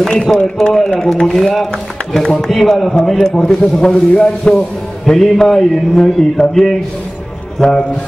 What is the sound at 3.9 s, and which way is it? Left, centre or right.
A man's voice, left.